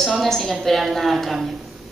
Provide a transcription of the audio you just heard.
Personas sin esperar nada a cambio.